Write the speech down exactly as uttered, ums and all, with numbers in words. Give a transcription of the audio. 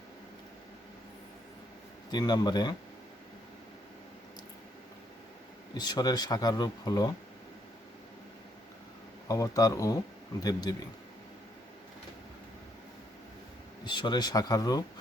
তিন নম্বরে, ঈশ্বরের সাকার রূপ হল অবতার ও দেবদেবী। ঈশ্বরের সাকার রূপ।